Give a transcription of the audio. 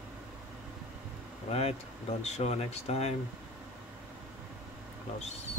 Right, don't show next time. Close.